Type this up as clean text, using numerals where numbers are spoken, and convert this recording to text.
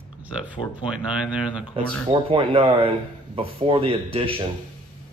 Is that 4.9 there in the corner? That's 4.9 before the addition.